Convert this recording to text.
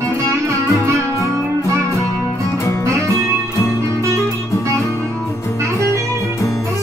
(no speech)